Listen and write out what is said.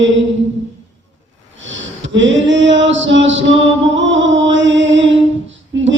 ফেলে আসা সময়ে।